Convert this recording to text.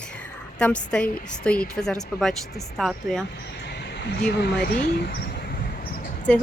Там стоїть, ви зараз побачите, статуя Діви Марії. Цей